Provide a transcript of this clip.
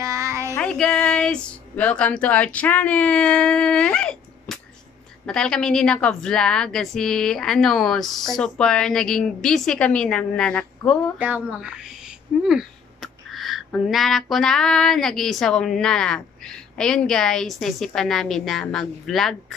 Hi guys! Welcome to our channel! Matagal kami hindi naka-vlog kasi super naging busy kami ng nanak ko. Tama. Ang nanak ko na, nag-iisa kong nanak. Ayun guys, naisipan namin na mag-vlog.